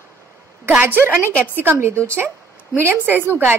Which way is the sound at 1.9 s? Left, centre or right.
Right.